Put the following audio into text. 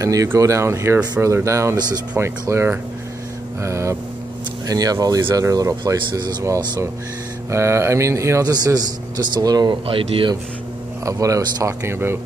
And you go down here further down, this is Pointe-Claire, and you have all these other little places as well. So, I mean, you know, this is just a little idea of what I was talking about.